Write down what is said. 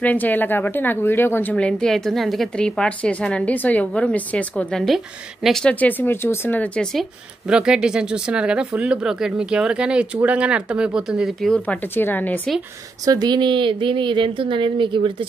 Explain చేయాలి కాబట్టి నాకు వీడియో కొంచెం లెంత్ అవుతుంది, అందుకే 3 పార్ట్స్ చేశానండి. సో ఎవ్వరూ మిస్ చేసుకోవద్దండి. నెక్స్ట్ వచ్చేసి మీరు చూస్తున్నది వచ్చేసి బ్రొకెట్ డిజైన్ చూస్తున్నారు కదా, ఫుల్ బ్రొకెట్. మీకు ఎవరికైనా ఇది చూడంగానే అర్థమైపోతుంది ఇది ప్యూర్ పట్టు చీర అనేసి. సో దీని ఇది ఎంత ఉందనేది మీకు విడత.